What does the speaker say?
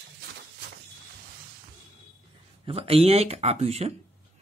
હવે અહીંયા એક આપ્યું છે.